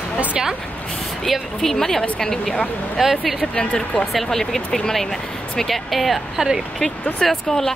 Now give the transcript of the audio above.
Väskan. Filmade jag väskan? Det gjorde jag, va? Jag köpte en turkos i alla fall, jag fick inte filma där inne så mycket. Här är kvittot så jag ska hålla.